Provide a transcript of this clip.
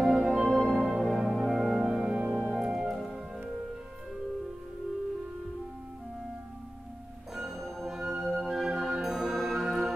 (no speech)